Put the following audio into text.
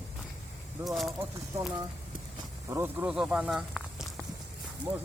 Była oczyszczona, rozgruzowana. Można